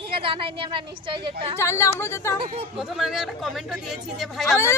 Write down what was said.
জানাইনি, আমরা নিশ্চয়ই যেতাম। জানলে আমরা যেতাম। প্রথমে আমি একটা কমেন্টও দিয়েছি যে ভাই আমরা।